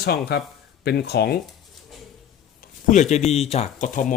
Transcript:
ช่องครับเป็นของ ผู้ใหญ่ใจดีจากกทม.